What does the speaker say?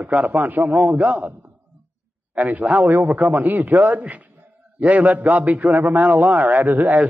Try to find something wrong with God. And he said, how will he overcome when he's judged? Yea, let God be true and every man a liar, as